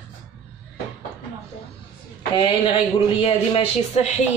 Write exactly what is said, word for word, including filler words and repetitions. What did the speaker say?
كاين اللي غيقولوا لي هذه ماشي صحية.